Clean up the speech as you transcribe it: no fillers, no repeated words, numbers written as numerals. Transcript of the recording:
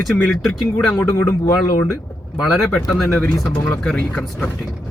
മിലിറ്ററിക്കും കൂടെ അങ്ങോട്ടും ഇങ്ങോട്ടും പോകാനുള്ളതുകൊണ്ട് വളരെ പെട്ടെന്ന് തന്നെ അവർ ഈ സംഭവങ്ങളൊക്കെ റീകൺസ്ട്രക്ട് ചെയ്യും.